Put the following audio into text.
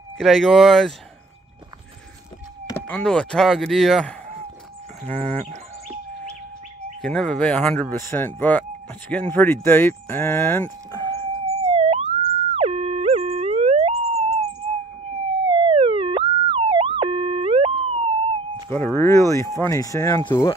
G'day guys, onto a target here. Can never be 100%, but it's getting pretty deep and it's got a really funny sound to it.